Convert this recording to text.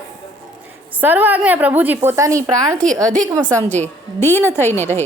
સર્વ આજ્ઞા પ્રભુજી પોતાની પ્રાણથી અધિક સમજે, દીન થઈને રહે.